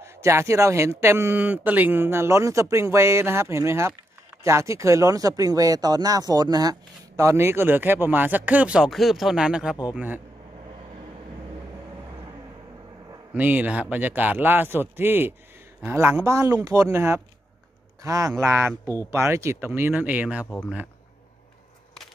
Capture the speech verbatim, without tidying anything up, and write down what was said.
จากที่เราเห็นเต็มตลิ่งล้นสปริงเวย์นะครับเห็นไหมครับจากที่เคยล้นสปริงเวย์ตอนหน้าฝนนะฮะตอนนี้ก็เหลือแค่ประมาณสักคืบสองคืบเท่านั้นนะครับผมนะฮะ นี่นะฮะบรรยากาศล่าสุดที่ หลังบ้านลุงพลนะครับ ข้างลานปู่ปาริจิตตรงนี้นั่นเองนะครับผมนะฮะ